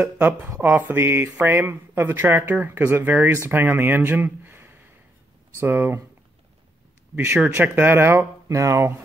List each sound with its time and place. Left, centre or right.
0.0 s speech: right
7.3 s speech: right
8.5 s speech: right